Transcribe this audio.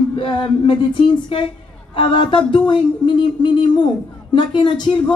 Medicinske, edhe ata duhen minimu. Na kena qilë.